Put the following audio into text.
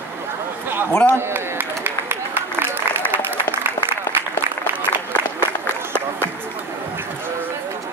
Oder?